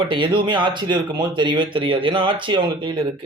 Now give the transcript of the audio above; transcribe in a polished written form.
But எதுவுமே ஆட்சியில் இருக்கும்போது தெரியவே தெரியாது. ஏன்னா ஆட்சி அவங்க கையில் இருக்கு.